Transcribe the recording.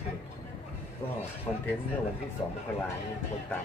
ก็คอนเทนต์เมื่อวันที่ 2 มกราคมคนตาม